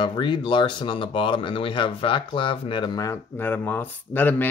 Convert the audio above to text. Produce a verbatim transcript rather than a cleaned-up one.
Reed Larson on the bottom, and then we have Vaclav Nedomansky.